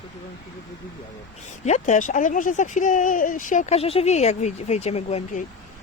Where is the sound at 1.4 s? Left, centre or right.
Left.